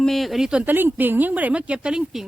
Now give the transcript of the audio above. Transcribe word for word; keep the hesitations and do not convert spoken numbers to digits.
เมฆอันนี้ต้นตะลิ่งปิงยังไม่ได้มาเก็บตะลิ่งปิง